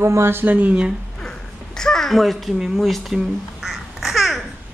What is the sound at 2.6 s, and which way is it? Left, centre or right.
Speech, centre.